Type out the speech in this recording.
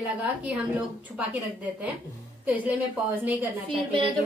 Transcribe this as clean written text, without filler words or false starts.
लगा कि हम लोग छुपा के रख देते हैं, तो इसलिए मैं पॉज नहीं करना चाहती।